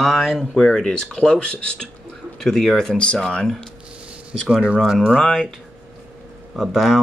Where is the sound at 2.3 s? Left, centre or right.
Centre.